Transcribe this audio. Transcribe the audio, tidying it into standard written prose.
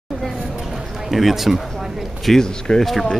Maybe get some. Jesus Christ, you're big.